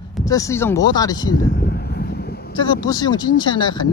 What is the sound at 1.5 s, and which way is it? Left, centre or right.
Vehicle, left.